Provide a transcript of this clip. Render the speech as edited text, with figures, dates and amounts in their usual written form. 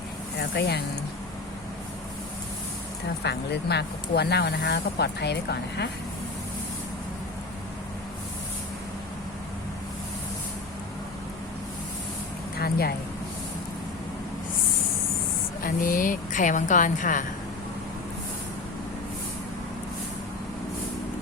เราก็ยัง ถ้าฝังลึกมากก็กลัวเน่านะคะ ก็ปลอดภัยไว้ก่อนนะคะ ทานใหญ่ อันนี้ไข่มังกรค่ะ